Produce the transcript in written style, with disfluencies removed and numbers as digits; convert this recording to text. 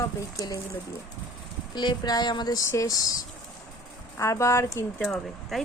এই ক্লেগুলো দিয়ে। ক্লে প্রায় আমাদের শেষ, আবার কিনতে হবে, তাই।